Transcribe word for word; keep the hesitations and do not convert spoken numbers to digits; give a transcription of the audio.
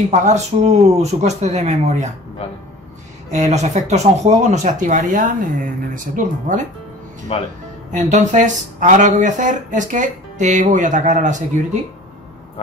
Pagar su, su coste de memoria. Vale. Eh, los efectos son juego, no se activarían en, en ese turno, ¿vale? Vale. Entonces, ahora lo que voy a hacer es que te voy a atacar a la security.